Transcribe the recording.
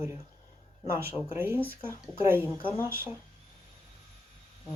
Наша українська, українка наша.